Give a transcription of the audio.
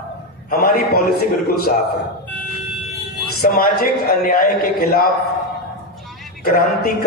हमारी पॉलिसी बिल्कुल साफ है, सामाजिक अन्याय के खिलाफ क्रांति।